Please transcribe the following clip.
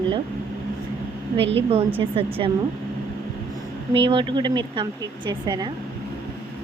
వెళ్ళి భోంచేసి వచ్చాము. మీ ఓటు కూడా మీరు కంప్లీట్ చేశారా?